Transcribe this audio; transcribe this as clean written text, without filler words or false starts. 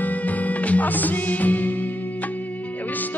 Assim eu estou.